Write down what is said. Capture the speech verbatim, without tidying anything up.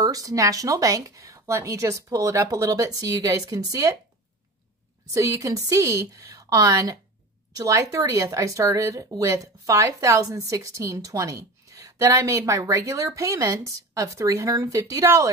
First National Bank. Let me just pull it up a little bit so you guys can see it. So you can see on July thirtieth, I started with five thousand sixteen twenty. Then I made my regular payment of three hundred fifty dollars.